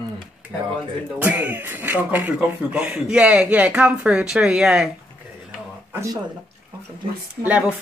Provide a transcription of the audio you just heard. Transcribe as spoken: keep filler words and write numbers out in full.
Okay. Kevin's in the way. Come, come through, come through, come through. Yeah, yeah, come through, true, yeah. Okay, you know what? I'm sure. Level.